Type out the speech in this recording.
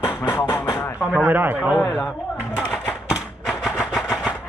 มันเข้าห้องไม่ได้ เข้าไม่ได้เขา เหรอ